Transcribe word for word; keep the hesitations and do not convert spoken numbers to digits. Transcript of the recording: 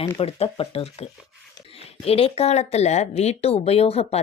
பயன்படுத்தப்பட்டிருக்கு. இடைக்காலத்தில் வீட்டு உபயோக.